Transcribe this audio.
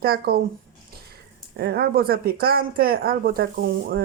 Taką albo zapiekankę, albo taką.